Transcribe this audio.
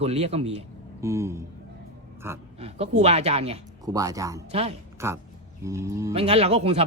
คนเรียกก็มี อืม ครับ ก็ครูบาอาจารย์ไง ครูบาอาจารย์ ใช่ ครับ ไม่งั้นเราก็คงส